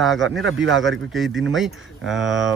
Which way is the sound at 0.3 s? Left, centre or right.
Right.